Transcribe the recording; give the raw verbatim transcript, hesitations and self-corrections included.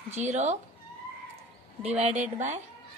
Zero divided by.